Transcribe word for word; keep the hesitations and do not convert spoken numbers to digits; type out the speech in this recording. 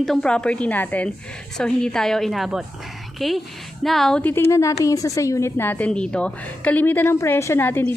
Itong property natin. So, hindi tayo inabot. Okay? Now, titingnan natin yung isa sa unit natin dito. Kalimitan ng presyo natin dito.